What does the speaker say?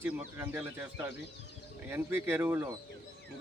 మొక్కకు అందేలా చేస్తుంది. ఎన్పికే ఎరువులు.